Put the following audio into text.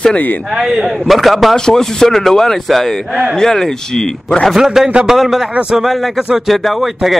Sanayeen markaa bahashu way isu soo dhadhowaanaysaaye, miyaa la heshiiyey? War xafladda inta badan madaxda Somaliland ka soo jeedaa way tageen.